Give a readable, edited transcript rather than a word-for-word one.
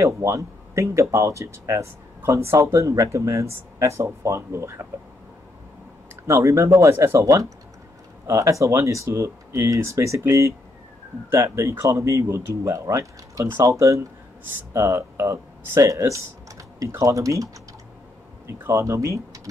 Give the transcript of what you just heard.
Of 1, think about it as consultant recommends S of 1 will happen. Now remember what is S of 1? S of 1 is basically that the economy will do well, right? Consultant says economy.